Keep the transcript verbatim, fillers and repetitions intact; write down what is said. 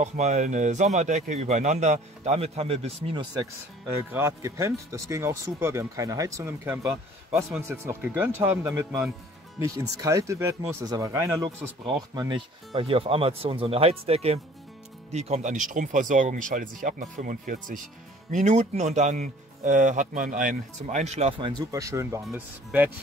Nochmal eine Sommerdecke übereinander. Damit haben wir bis minus sechs äh, Grad gepennt. Das ging auch super. Wir haben keine Heizung im Camper. Was wir uns jetzt noch gegönnt haben, damit man nicht ins kalte Bett muss, das ist aber reiner Luxus, braucht man nicht, weil hier auf Amazon so eine Heizdecke, die kommt an die Stromversorgung, die schaltet sich ab nach fünfundvierzig Minuten und dann äh, hat man ein, zum Einschlafen ein super schön warmes Bett.